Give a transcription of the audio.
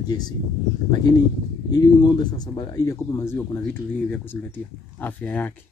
JC. Lakini ili ng'ombe sasa, ili akupe maziwa, kuna vitu vingi vya kuzingatia. Afya yake.